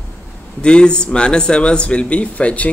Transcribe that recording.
These managed servers will be fetching